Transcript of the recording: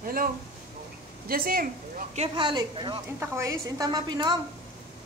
Hello. جسيم، كيف حالك؟ انت كويس؟ انت ما في نوم؟